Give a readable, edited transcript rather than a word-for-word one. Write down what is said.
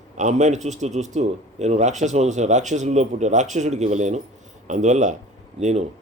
ఆ అమ్మాయిని చూస్తూ చూస్తూ నేను రాక్షసుల్లో పుట్టే రాక్షసుడికి ఇవ్వలేను, అందువల్ల నేను.